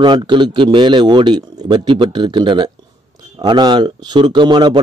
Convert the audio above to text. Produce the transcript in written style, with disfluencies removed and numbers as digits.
நாட்களுக்கு மேலே ஓடி வெற்றி பெற்றிருக்கின்றன. ஆனால் சுருக்கமான.